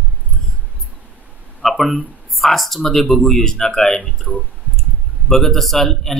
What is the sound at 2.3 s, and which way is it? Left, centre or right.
Speech, centre.